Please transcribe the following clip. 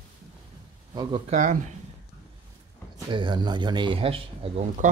Aga Khan. Ő nagyon éhes, Egonka.